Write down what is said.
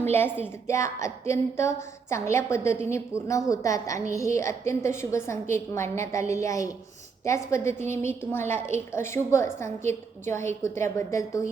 थांबल्या असतील तर त्या अत्यंत चांगल्या पद्धतीने पूर्ण होतात आणि हे अत्यंत शुभ संकेत मानण्यात आलेले आहे. त्याच पद्धतीने मी तुम्हाला एक अशुभ संकेत जो आहे कुत्र्याबद्दल तोही.